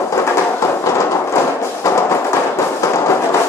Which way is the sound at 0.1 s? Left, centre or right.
Left.